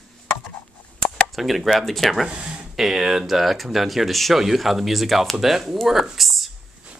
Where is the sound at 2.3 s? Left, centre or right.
Centre.